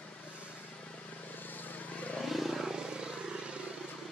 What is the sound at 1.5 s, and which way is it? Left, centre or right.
Vehicle, left.